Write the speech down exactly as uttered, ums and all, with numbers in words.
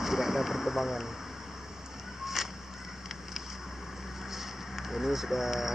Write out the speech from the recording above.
Tidak ada perkembangan. Ini sudah.